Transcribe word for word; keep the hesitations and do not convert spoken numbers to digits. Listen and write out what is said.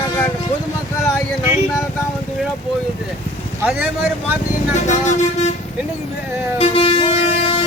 பொதுமக்கள் ஆகிய நம்ம மேலே தான் வந்து விழ போகுது. அதே மாதிரி பார்த்தீங்கன்னாக்கா இன்னைக்கு.